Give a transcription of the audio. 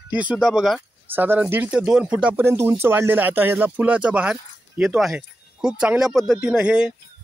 ती सुद्धा बघा साधारण 1.5 ते 2 फुटापर्यंत उंच वाढलेलं आहे. आता ह्याला फुलाचा बहार येतो आहे. खूप चांगल्या पद्धतीनं हे.